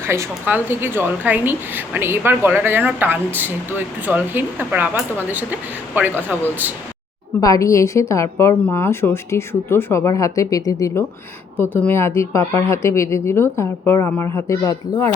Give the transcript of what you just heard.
খাই, সকাল থেকে জল খাইনি, মানে এবার গলাটা যেন টানছে, তো একটু জল খেয়ে নিই, তারপর আবার তোমাদের সাথে পরে কথা বলছি। বাড়ি এসে তারপর মা ষষ্ঠীর সুতো সবার হাতে বেঁধে দিল। প্রথমে আদির পাপার হাতে বেঁধে দিল, তারপর আমার হাতে বাঁধলো। আর